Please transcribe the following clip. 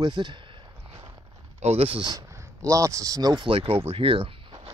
With it. Oh, this is lots of snowflake over here.